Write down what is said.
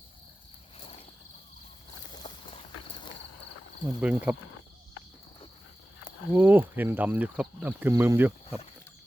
มาเบิ่งครับ โอ้ เห็นดำอยู่ครับ ดำคือมืมอยู่ครับ